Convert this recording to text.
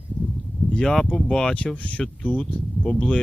Я побачив, що тут поблизу.